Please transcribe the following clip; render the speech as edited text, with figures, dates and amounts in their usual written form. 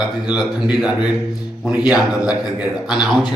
रात्रीला थंडी जाणवेल, म्हणून ही अंदाज लक्षात घ्यायचा. आणि अंश.